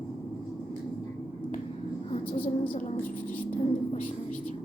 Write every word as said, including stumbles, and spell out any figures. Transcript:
A co ze mną za lamus? Przecież tędy właśnie jeszcze.